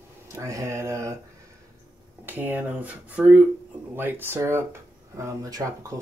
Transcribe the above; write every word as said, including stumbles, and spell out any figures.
I had a can of fruit, light syrup, um, the tropical.